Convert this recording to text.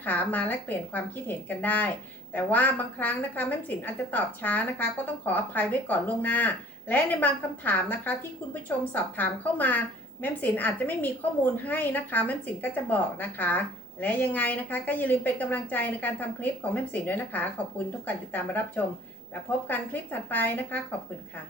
คะมาแลกเปลี่ยนความคิดเห็นกันได้ แต่ว่าบางครั้งนะคะแม่สินอาจจะตอบช้านะคะ ก็ต้องขออภัยไว้ก่อนล่วงหน้า และในบางคำถามนะคะ ที่คุณผู้ชมสอบถามเข้ามาแม่สินอาจจะไม่มีข้อมูลให้นะคะแม่สินก็จะบอกนะคะ และยังไงนะคะก็อย่าลืมเป็นกำลังใจในการทำคลิปของแม่สินด้วยนะคะ ขอบคุณทุกการติดตามมารับชม และพบกันคลิปถัดไปนะคะ ขอบคุณค่ะ